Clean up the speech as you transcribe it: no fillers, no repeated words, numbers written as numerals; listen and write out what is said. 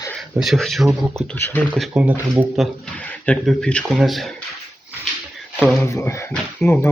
Ось з цього боку тут ще якась комната була, якби пічку нас ну, на.